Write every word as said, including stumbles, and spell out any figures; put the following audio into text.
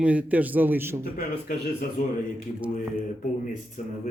Ми теж залишили. Тепер розкажи зазори, які були полумісяцями.